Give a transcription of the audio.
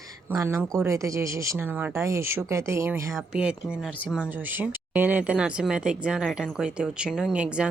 ఇంకా అన్నం కూర అయితే చేసేసిన అనమాట. యశుకి అయితే ఏమి హ్యాపీ అవుతుంది నరసింహని చూసి. నేనైతే నరసింహ అయితే ఎగ్జామ్ రాయడానికి అయితే వచ్చిండు. ఇంక ఎగ్జామ్.